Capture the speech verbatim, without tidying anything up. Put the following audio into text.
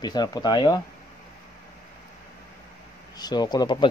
Umpisa na po tayo. So kung napapansin